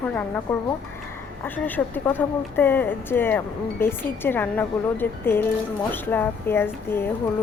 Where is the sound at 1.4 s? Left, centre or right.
Centre.